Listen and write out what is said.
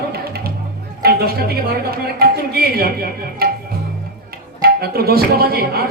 তাহলে 10টা থেকে 12টা আপনারা কীর্তন গিয়ে যান। রাত্র 10টা বাজে আর।